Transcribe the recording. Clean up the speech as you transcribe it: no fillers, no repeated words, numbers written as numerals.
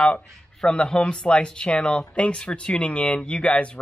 Out from the Homeslice channel. Thanks for tuning in. You guys